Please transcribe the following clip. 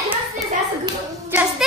That's a good one. Justice.